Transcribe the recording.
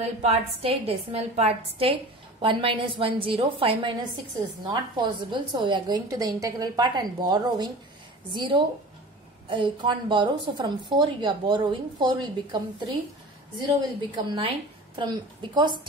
Part state, decimal part state, 1 minus 1 0, 5 minus 6 is not possible. So we are going to the integral part and borrowing 0, you can't borrow. So from 4 you are borrowing, 4 will become 3, 0 will become 9. From because